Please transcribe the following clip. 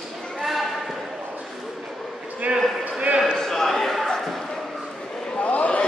Extend, extend.